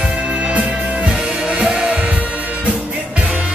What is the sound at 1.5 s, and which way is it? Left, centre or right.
Music, centre.